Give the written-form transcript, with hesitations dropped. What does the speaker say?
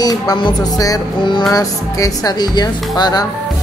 Vamos a hacer unas quesadillas para